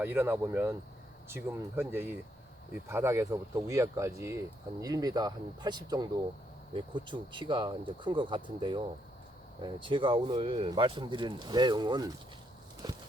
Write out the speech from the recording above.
일어나 보면 지금 현재 이 바닥에서부터 위에까지 한 1m 한 80 정도 고추 키가 이제 큰 것 같은데요. 제가 오늘 말씀드린 내용은